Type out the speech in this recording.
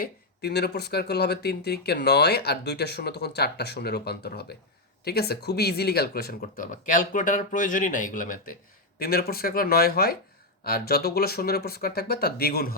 তিনের উপর স্কোয়ার করলে হবে তিন তিরিকে 9, আর দুইটা শূন্য তখন চারটা শূন্যে রূপান্তর হবে। ঠিক আছে, খুবই ইজিলি ক্যালকুলেশন করতে পারবা, ক্যালকুলেটরের প্রয়োজনই নাই এগুলো ম্যাথে। তিনের উপর স্কোয়ার করলে 9 হয়, আর যতগুলো শূন্যের উপর স্কোয়ার থাকবে তার দ্বিগুণ হবে।